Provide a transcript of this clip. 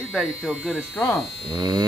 These babies feel good and strong.